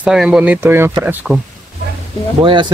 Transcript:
Está bien bonito, bien fresco. Voy a hacer.